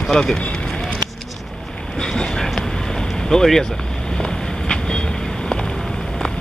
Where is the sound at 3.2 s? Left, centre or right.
Centre.